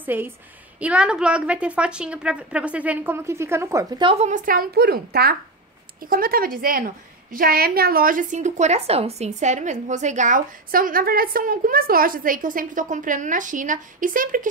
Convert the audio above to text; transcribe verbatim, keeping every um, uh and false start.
Vocês. E lá no blog vai ter fotinho pra, pra vocês verem como que fica no corpo. Então, eu vou mostrar um por um, tá? E como eu tava dizendo, já é minha loja, assim, do coração, assim, sério mesmo, Rosegal. São, na verdade, são algumas lojas aí que eu sempre tô comprando na China. E sempre que